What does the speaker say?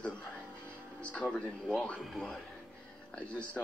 It was covered in Walker blood. I just